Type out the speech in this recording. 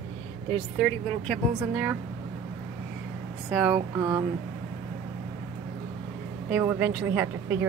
There's 30 little kibbles in there. So, they will eventually have to figure